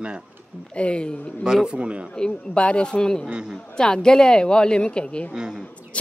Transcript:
Bare fungni ya. Bare fungni. Cha gele wa lem kege.